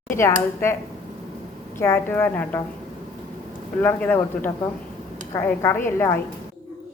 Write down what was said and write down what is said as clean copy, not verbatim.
രാവിലത്തെ ക്യാറ്റ് കേട്ടോ. പിള്ളേർക്ക് ഇതാ കൊടുത്തിട്ട് അപ്പം കറിയെല്ലാം ആയി.